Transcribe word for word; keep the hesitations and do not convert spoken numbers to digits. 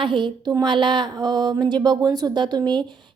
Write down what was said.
आहे. तुम्हाला म्हणजे बघूनसुद्धा तुम्ही.